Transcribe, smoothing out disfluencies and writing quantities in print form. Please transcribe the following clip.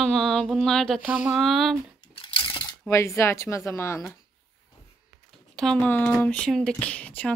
Tamam, bunlar da tamam. Valizi açma zamanı. Tamam, şimdiki çanta.